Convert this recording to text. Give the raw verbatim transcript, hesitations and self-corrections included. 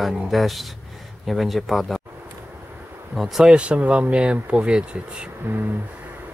Ani deszcz nie będzie padał. No co jeszcze wam miałem powiedzieć? Mm.